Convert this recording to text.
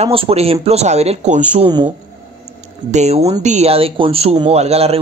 Por ejemplo, saber el consumo de un día de consumo, valga la